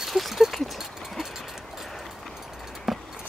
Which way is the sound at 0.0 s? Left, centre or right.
Centre.